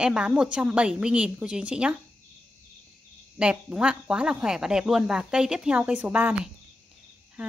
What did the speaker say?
Em bán 170.000 cô chú anh chị nhá. Đẹp đúng không ạ? Quá là khỏe và đẹp luôn. Và cây tiếp theo cây số 3 này.